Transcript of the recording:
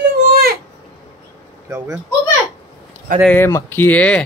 वो है। क्या हो गया? अरे ये मक्खी है।